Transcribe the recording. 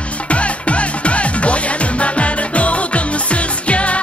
Boya nimalar dedim sizga.